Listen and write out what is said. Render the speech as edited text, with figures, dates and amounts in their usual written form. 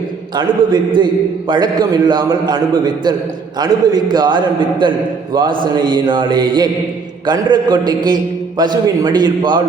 அனுபவித்து பழக்கம் இல்லாமல் அனுபவித்தல், அனுபவிக்க ஆரம்பித்தல் வாசனையினாலேயே. கன்றுக்கொட்டைக்கு பசுவின் மடியில் பால்.